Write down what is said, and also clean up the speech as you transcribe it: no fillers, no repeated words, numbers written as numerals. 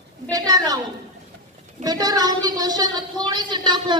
Better round के question अब थोड़े से टफ।